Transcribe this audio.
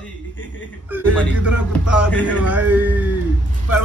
कितना कुत्ता आदमी है भाई।